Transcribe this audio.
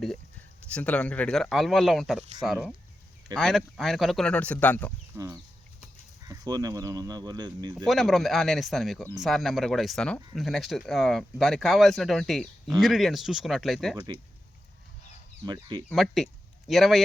చింతల వెంకటరెడ్డి గారు అల్వాల్లో ఉంటారు సారు. ఆయన కనుక్కున్నటువంటి సిద్ధాంతం. ఫోన్ నెంబర్ ఏమైనా ఉందా? లేదు మీ ఫోన్ నెంబర్ ఉంది, నేను ఇస్తాను మీకు. సార్ నెంబర్ కూడా ఇస్తాను. ఇంకా నెక్స్ట్ దానికి కావాల్సినటువంటి ఇంగ్రీడియంట్స్ చూసుకున్నట్లయితే ఒకటి మట్టి. మట్టి 20.